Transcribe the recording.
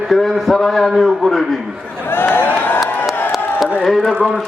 Crane ছাড়াই আমি উপরে উঠে গেছি। তাহলে এইরকম।